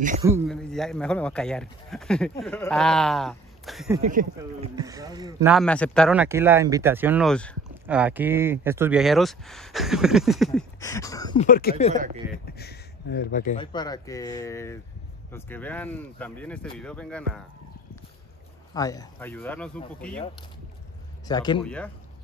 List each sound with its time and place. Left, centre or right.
0.2 s speech: centre
4.0 s speech: centre
4.4 s speech: centre
11.9 s speech: centre
12.4 s speech: left; by 17.4 s centre
18.7 s speech: centre
21.3 s speech: centre